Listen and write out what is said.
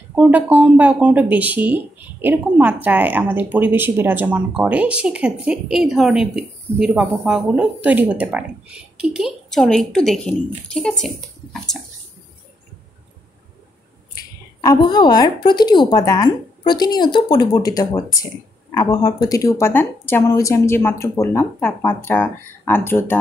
কোনোটা কম বা কোনোটা বেশি এরকম মাত্রায় আমাদের পরিবেশে বিরাজমান করে, সেক্ষেত্রে এই ধরনের বিরূপ আবহাওয়াগুলো তৈরি হতে পারে। কি কি, চলো একটু দেখে নিই, ঠিক আছে? আচ্ছা, আবহাওয়ার প্রতিটি উপাদান প্রতিনিয়ত পরিবর্তিত হচ্ছে। আবহাওয়ার প্রতিটি উপাদান, যেমন ওই যে আমি যে মাত্র বললাম, তাপমাত্রা, আর্দ্রতা।